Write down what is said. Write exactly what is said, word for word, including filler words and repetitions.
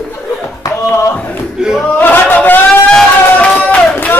โอ้ยตบมือ